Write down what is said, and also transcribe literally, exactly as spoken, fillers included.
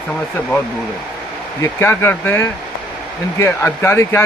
समझ से बहुत दूर है। ये क्या करते हैं, इनके अधिकारी क्या।